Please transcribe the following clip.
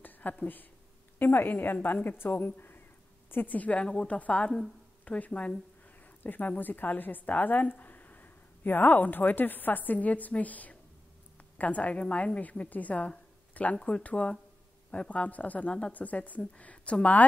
Hat mich immer in ihren Bann gezogen, zieht sich wie ein roter Faden durch mein musikalisches Dasein. Ja, und heute fasziniert es mich ganz allgemein, mich mit dieser Klangkultur bei Brahms auseinanderzusetzen. Zumal